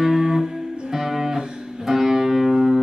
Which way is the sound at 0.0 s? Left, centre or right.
Centre.